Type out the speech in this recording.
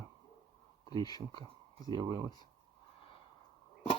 Тріщинка з'явилася.